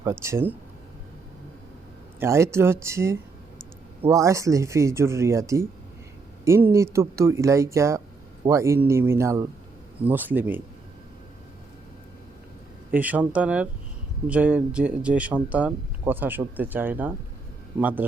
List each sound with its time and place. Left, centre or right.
0.0 s speech: centre
2.1 s speech: centre
12.9 s speech: centre